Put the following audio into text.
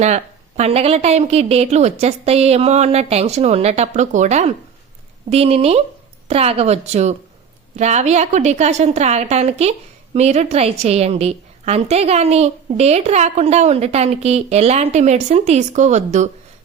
పండగల టైంకి డేట్లు వచ్చేస్తాయేమో అన్న టెన్షన్ ఉన్నటప్పుడు కూడా దీనిని త్రాగవచ్చు. రావియాకు డికాషన్ త్రాగటానికి మీరు ట్రై చేయండి. అంతేగాని డేట్ రాకుండా ఉండటానికి ఎలాంటి మెడిసిన్ తీసుకోవద్దు.